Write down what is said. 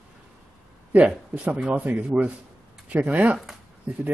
Yeah, it's something I think is worth checking out if you're